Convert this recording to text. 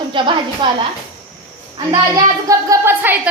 तुमच्या भाजीपाला. आणि दाजी आज गपगपच आहे.